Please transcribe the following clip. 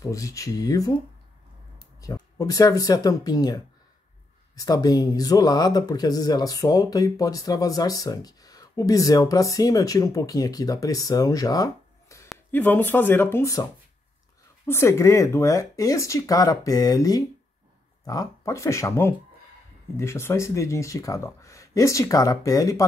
Positivo. Aqui, ó. Observe se a tampinha está bem isolada, porque às vezes ela solta e pode extravasar sangue. O bisel para cima, eu tiro um pouquinho aqui da pressão já. E vamos fazer a punção. O segredo é esticar a pele, tá? Pode fechar a mão e deixa só esse dedinho esticado, ó. Esticar a pele para